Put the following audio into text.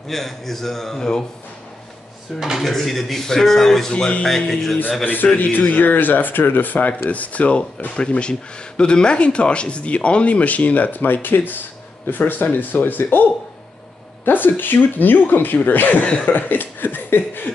Yeah, it's No. You can see the difference, how it's well packaged and everything. 32 years after the fact, it's still a pretty machine. No, the Macintosh is the only machine that my kids, the first time they saw it, say, "Oh, that's a cute new computer," right?